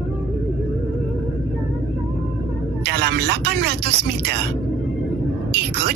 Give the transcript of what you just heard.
Dalam 800 meter, ikut.